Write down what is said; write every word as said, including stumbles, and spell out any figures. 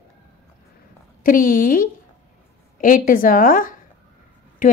Three eight za.